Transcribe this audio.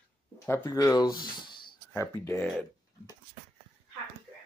Happy girls, happy dad. Happy grandma.